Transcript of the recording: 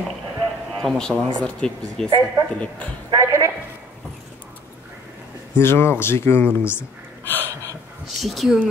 Тамашалаңыздар, тек бізге сәттілік. Не жаңалық жеке өміріңізде? Жеке өмір.